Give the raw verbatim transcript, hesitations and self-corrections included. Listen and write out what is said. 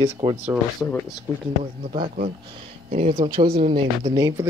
Discord server. Sorry about the squeaky noise in the background. Anyways, I've chosen a name. The name for the